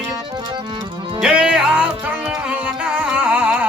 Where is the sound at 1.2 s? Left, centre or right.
Centre.